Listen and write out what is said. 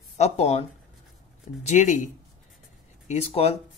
Upon GD is called.